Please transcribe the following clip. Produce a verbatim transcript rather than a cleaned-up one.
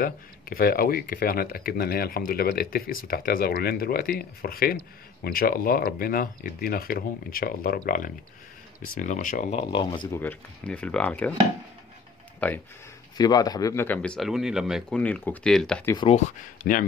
كفاية قوي، كفاية. إحنا اتاكدنا ان هي الحمد لله بدات تفقس وتحتها زغلولين دلوقتي فرخين، وان شاء الله ربنا يدينا خيرهم ان شاء الله رب العالمين. بسم الله ما شاء الله، اللهم زد وبارك. نقفل بقى على كده. طيب في بعض حبايبنا كان بيسالوني لما يكون الكوكتيل تحتيه فروخ نعمل.